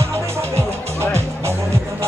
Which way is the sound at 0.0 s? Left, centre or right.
Right.